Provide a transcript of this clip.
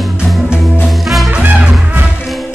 (no speech)